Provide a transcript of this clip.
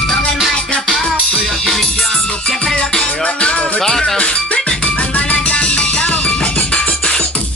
Con el micrófono. Estoy aquí iniciando. Siempre lo tengo. Lo sacan.